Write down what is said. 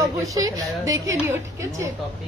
অবশ্যই দেখে নিও, ঠিক আছে?